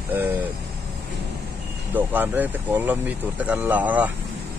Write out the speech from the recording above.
Dawhkan reng te kawl lam mi tur te kan la ang a.